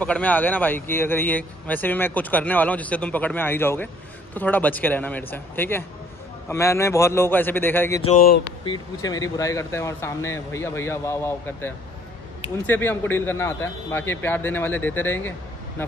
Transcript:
पकड़ में आ गए ना भाई कि अगर ये वैसे भी मैं कुछ करने वाला हूँ जिससे तुम पकड़ में आ ही जाओगे, तो थोड़ा बच के रहना मेरे से, ठीक है। और मैंने बहुत लोगों को ऐसे भी देखा है कि जो पीठ पीछे मेरी बुराई करते हैं और सामने भैया भैया वाह वाह करते हैं, उनसे भी हमको डील करना आता है। बाकी प्यार देने वाले देते रहेंगे।